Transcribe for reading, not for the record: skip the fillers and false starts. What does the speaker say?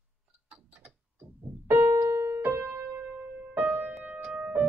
(no speech)